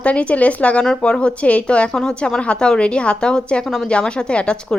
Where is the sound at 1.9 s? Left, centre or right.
Centre.